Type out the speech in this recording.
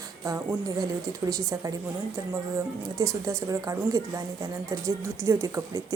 ऊन निघाली होती थोडीशी सकाळी म्हणून, तर मग ते सुद्धा सगळं काढून घेतलं आणि त्यानंतर जे धुतले होते कपडे ते.